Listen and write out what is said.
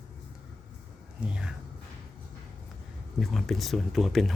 เนี่ย มีความเป็นส่วนตัวเป็น